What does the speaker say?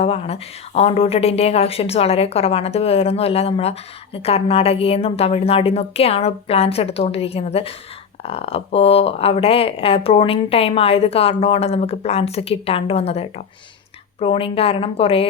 കുറവാണ്. On റൂട്ടഡിന്റെ collections വളരെ കുറവാണ്. അത് വേറൊന്നുമല്ല, നമ്മൾ കർണാടകയിൽ നിന്നും തമിഴ്നാട്ടിൽ നിന്നൊക്കെയാണ് പ്ലാന്റ്സ് എടുത്തുകൊണ്ടിരിക്കുന്നത്. അപ്പോൾ അവിടെ പ്രോണിങ് ടൈം ആയത് കാരണമാണ് നമുക്ക് പ്ലാന്റ്സ് കിട്ടാണ്ട് വന്നത് കേട്ടോ. പ്രോണിങ് കാരണം കുറേ.